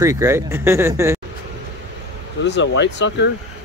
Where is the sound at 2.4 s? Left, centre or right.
Left.